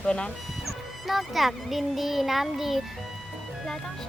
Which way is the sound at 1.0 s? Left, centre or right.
Centre.